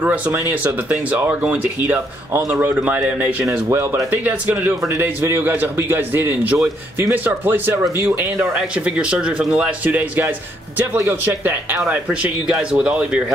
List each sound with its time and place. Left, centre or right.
0.0 s a man's voice: centre
8.4 s a man's voice: centre